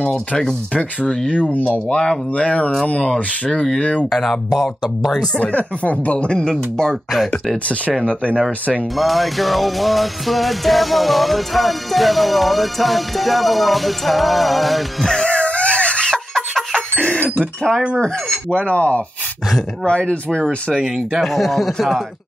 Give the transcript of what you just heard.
I'm gonna take a picture of you and my wife there, and I'm gonna show you. And I bought the bracelet for Belinda's birthday. It's a shame that they never sing, My girl wants the devil all the time, devil all the time, devil all the time. The timer went off right as we were singing Devil All the Time.